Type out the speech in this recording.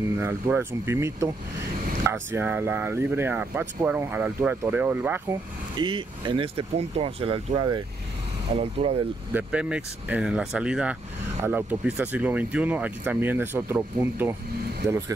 La altura de Zumpimito hacia la libre a Pátzcuaro, a la altura de Toreo el Bajo, y en este punto hacia la altura de Pemex, en la salida a la autopista Siglo XXI. Aquí también es otro punto de los que